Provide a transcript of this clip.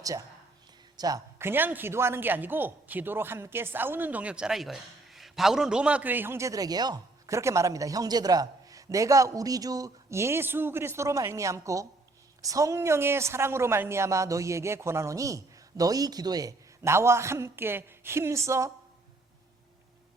자, 그냥 기도하는 게 아니고 기도로 함께 싸우는 동역자라 이거예요. 바울은 로마 교회 형제들에게요, 그렇게 말합니다. 형제들아, 내가 우리 주 예수 그리스도로 말미암고 성령의 사랑으로 말미암아 너희에게 권하노니 너희 기도에 나와 함께 힘써.